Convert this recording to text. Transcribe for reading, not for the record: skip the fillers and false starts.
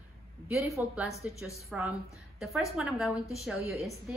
Beautiful plants to choose from. The first one I'm going to show you is